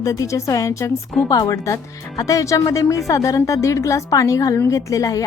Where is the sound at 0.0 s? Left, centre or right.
Left.